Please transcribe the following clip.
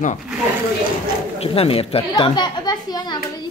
Na. Csak nem értettem. A Beszi anyával egy.